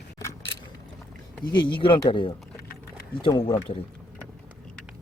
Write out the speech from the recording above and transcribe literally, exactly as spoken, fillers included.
이게 이 그램짜리예요. 이 점 오 그램짜리.